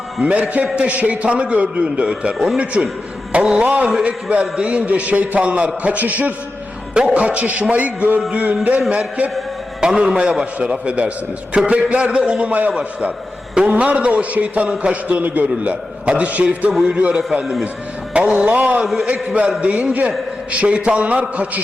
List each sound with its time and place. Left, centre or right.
0.2 s a man's voice: right
3.3 s music: centre
3.6 s a man's voice: right
8.3 s a sound: right
9.8 s a man's voice: centre
12.5 s a sound: right
12.7 s a man's voice: right